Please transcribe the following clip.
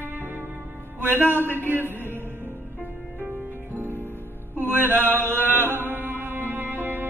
Without the giving, without love.